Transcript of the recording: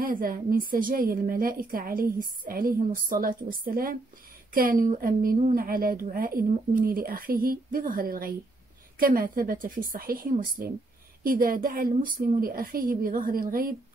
هذا من سجايا الملائكة عليهم الصلاة والسلام، كانوا يؤمنون على دعاء المؤمن لأخيه بظهر الغيب، كما ثبت في صحيح مسلم: إذا دعا المسلم لأخيه بظهر الغيب.